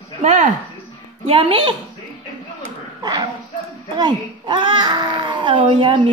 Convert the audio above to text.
Ma, yummy? Ay, ah, oh, yummy.